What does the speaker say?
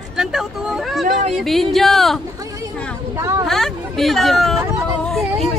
Lantaw to. Video. Ha? Video.